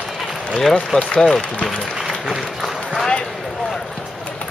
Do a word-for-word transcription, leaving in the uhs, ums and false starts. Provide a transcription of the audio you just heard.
А я раз подставил тебе, ну, четыре.